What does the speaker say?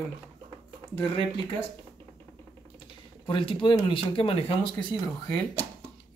de réplicas por el tipo de munición que manejamos, que es hidrogel.